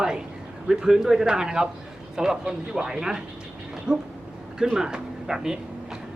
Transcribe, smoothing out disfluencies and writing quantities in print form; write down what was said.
วิดพื้นด้วยก็ได้นะครับสำหรับคนที่ไหวนะ ฮึบขึ้นมาแบบนี้